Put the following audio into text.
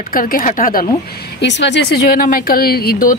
करके हटा डालूँ। इस वजह से जो है ना मैं कल दो।